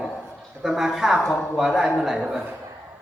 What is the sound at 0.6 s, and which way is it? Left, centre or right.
A man's voice, centre.